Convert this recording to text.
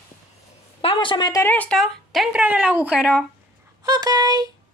Vamos a meter esto dentro del agujero. Ok.